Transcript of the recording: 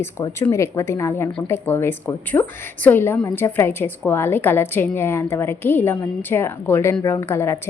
తీసుకోవచ్చు. మీరు ఎక్కువ తినాలి అనుకుంటే ఎక్కువ వేసుకోవచ్చు. సో ఇలా మంచిగా ఫ్రై చేసుకోవాలి కలర్ చేంజ్ అయ్యేంత వరకు. ఇలా మంచిగా golden brown colour వచ్చే.